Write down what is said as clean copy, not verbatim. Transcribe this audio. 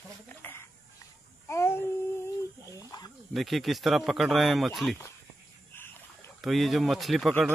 देखिए किस तरह पकड़ रहे हैं मछली। तो ये जो मछली पकड़